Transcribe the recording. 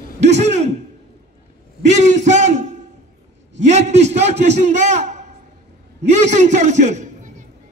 Düşünün, bir insan 74 yaşında niçin çalışır?